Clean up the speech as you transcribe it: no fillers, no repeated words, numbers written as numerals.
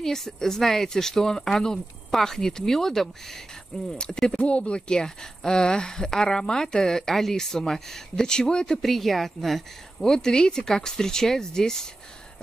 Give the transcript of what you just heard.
Знаете, что оно пахнет медом, ты в облаке аромата алиссума. До чего это приятно. Вот видите, как встречают здесь.